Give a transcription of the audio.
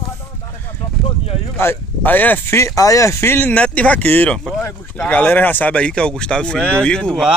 Aí é filho e neto de vaqueiro. A galera já sabe aí que é o Gustavo, filho do Igor.